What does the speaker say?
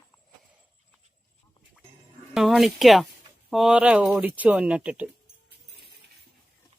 കാണിക്ക ഓറെ ഓടിച്ചു ഒന്നിട്ടിട്ട്.